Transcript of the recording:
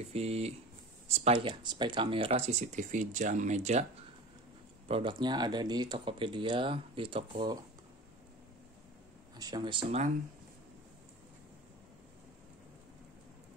Spy ya, spy kamera CCTV jam meja. Produknya ada di Tokopedia, di toko Asyam Weseman.